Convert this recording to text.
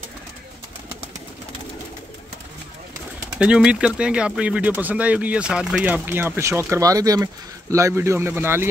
जी उम्मीद करते हैं कि आपको ये वीडियो पसंद आई होगी। ये साथ भाई आपकी यहाँ पे शौक करवा रहे थे हमें, लाइव वीडियो हमने बना ली।